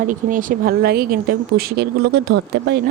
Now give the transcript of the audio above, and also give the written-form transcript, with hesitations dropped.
এখানে এসে ভালো লাগে, কিন্তু আমি পুশিকেটগুলোকে ধরতে পারি না।